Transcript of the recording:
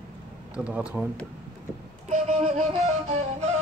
تضغط هون.